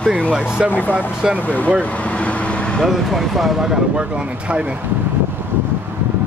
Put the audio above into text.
Thing like 75% of it worked. The other 25 I gotta work on and tighten.